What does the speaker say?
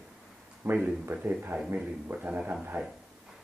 ไม่ลืมประเทศไทยไม่ลืมวัฒนธรรมไทย